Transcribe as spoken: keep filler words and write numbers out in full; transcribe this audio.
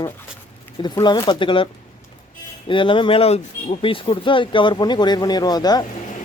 இது ஃபுல்லாமே பத்து கலர். இது எல்லாமே மேலே பீஸ் கொடுத்து அது கவர் பண்ணி கொரியர் பண்ணிடுவோம் அதை.